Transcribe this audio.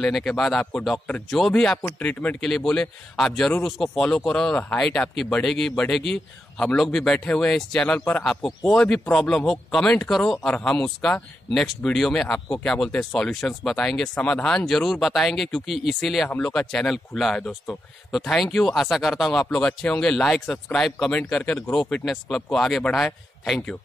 लेने के बाद आपको डॉक्टर जो भी आपको ट्रीटमेंट के लिए बोले आप जरूर उसको फॉलो करो और हाइट आपकी बढ़ेगी बढ़ेगी। हम लोग भी बैठे हुए हैं इस चैनल पर, आपको कोई भी प्रॉब्लम हो कमेंट करो और हम उसका नेक्स्ट वीडियो में आपको क्या बोलते हैं सॉल्यूशंस बताएंगे, समाधान जरूर बताएंगे, क्योंकि इसीलिए हम लोग का चैनल खुला है दोस्तों। तो thank you, आशा करता हूँ आप लोग अच्छे होंगे। Like subscribe comment कर कर grow fitness club को आगे बढ़ाएं। Thank you.